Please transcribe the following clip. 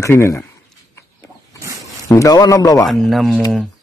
ချံန့ၣ် နတအီၣ်ဘၣ်နီတဘျီဘၣ်. အနၢမူ.